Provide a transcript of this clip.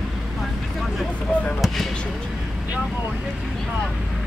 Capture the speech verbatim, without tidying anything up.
Sebastiana. Brawo, jedź Michał!